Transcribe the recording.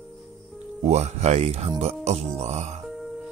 Wahai hamba Allah,